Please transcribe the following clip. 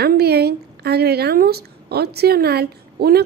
También agregamos opcional una